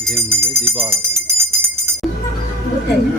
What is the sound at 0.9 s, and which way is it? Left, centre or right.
Music, centre.